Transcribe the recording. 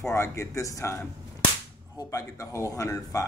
Before I get this time. Hope I get the whole 105.